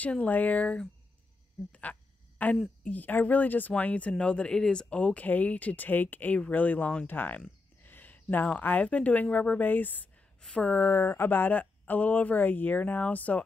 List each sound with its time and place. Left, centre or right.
0.0 s speech: left
1.7 s a sound: left
2.8 s speech: left
10.8 s speech: left